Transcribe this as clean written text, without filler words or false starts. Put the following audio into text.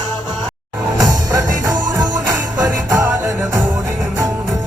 ప్రతి ఊరు నీ పరిపాలన.